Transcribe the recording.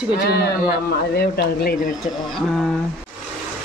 வச்சுக்கணும். ஆமாம், அது வேவிட்டு அதுக்குள்ளே இது வச்சிருவோம்.